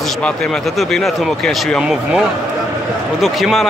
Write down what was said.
زوج باطيمات هادو بيناتهم وكاين شوية mouvement. ودوك كيما.